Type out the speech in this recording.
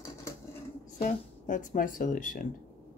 So that's my solution.